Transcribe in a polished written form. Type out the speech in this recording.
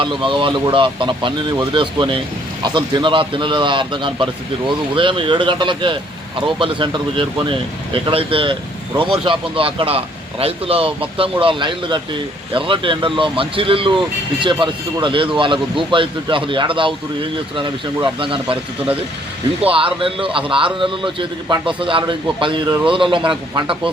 వాళ్ళు మగవాళ్ళు కూడా తన పనిని వదిలేసుకొని అసలు తినరా తినలేదా అర్థం కాని పరిస్థితి. రోజు ఉదయం 7 గంటలకే అరవపల్లి సెంటర్కు చేరుకొని ఎక్కడైతే ప్రోమోర్ షాప్ ఉందో అక్కడ రైతుల మొత్తం కూడా లైన్లు కట్టి ఎర్రటి ఎండల్లో మంచినీళ్ళు ఇచ్చే పరిస్థితి కూడా లేదు. వాళ్ళకు దూప అవుతుంటే అసలు ఏడ తాగుతున్నారు, ఏం చేస్తున్నారు అనే విషయం కూడా అర్థం కాని పరిస్థితి ఉన్నది. ఇంకో 6 నెలలు, అసలు 6 నెలల్లో చేతికి పంట వస్తుంది. ఆల్రెడీ ఇంకో 10-20 రోజులలో మనకు పంట.